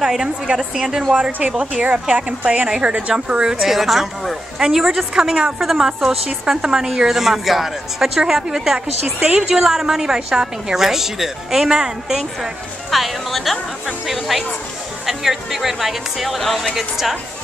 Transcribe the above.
Items. We got a sand and water table here, a pack and play, and I heard a jumperoo too, And a jumperoo. And you were just coming out for the muscle. She spent the money, you're the muscle. You got it. But you're happy with that because she saved you a lot of money by shopping here, right? Yes, she did. Amen. Thanks, Rick. Hi, I'm Melinda. I'm from Cleveland Heights. I'm here at the Big Red Wagon Sale with all my good stuff.